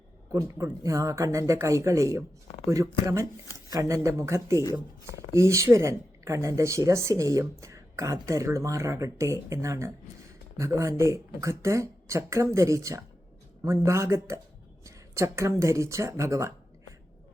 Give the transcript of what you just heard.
കണ്ണന്റെ കൈകളെയും, ഉരുക്രമൻ കണ്ണന്റെ മുഖത്തെയും, ഈശ്വരൻ കണ്ണന്റെ ശിരസിനെയും കാത്തരുളുമാറാകട്ടെ എന്നാണ്. ഭഗവാന്റെ മുഖത്ത് ചക്രം ധരിച്ച, മുൻഭാഗത്ത് ചക്രം ധരിച്ച ഭഗവാൻ.